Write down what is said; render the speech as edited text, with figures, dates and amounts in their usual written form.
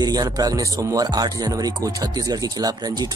रियान पराग ने सोमवार 8 जनवरी को छत्तीसगढ़ के खिलाफ रणजी।